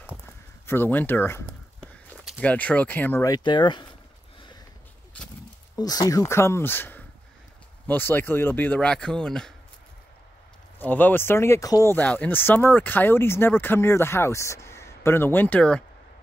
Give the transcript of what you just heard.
For the winter. You got a trail camera right there. We'll see who comes. Most likely it'll be the raccoon. Although it's starting to get cold out. In the summer, coyotes never come near the house. But in the winter,